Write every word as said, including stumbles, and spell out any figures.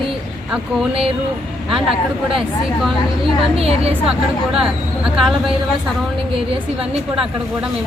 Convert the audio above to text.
ఆ కోనేరు అండ్ అక్కడ కూడా ఎస్సీ కాలనీ, ఇవన్నీ ఏరియాస్ అక్కడ కూడా, ఆ కాలభైరవ సరౌండింగ్ ఏరియాస్ ఇవన్నీ కూడా అక్కడ కూడా మేము.